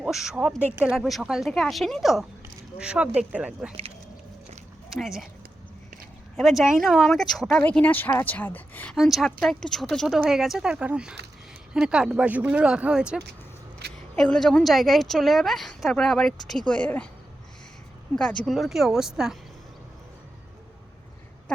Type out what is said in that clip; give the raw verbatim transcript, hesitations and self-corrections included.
ও সব দেখতে লাগবে, সকাল থেকে আসেনি তো, সব দেখতে লাগবে। এই যে এবার জানি না ও আমাকে ছোটাবে কিনা সারা ছাদ। এখন ছাদটা একটু ছোট ছোট হয়ে গেছে, তার কারণ এখানে কাঠবাঁশগুলো রাখা হয়েছে। এগুলো যখন জায়গায় চলে যাবে তারপরে আবার একটু ঠিক হয়ে যাবে। গাছগুলোর কি অবস্থা।